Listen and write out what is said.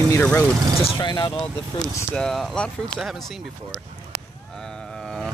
Meter road. Just trying out all the fruits. A lot of fruits I haven't seen before.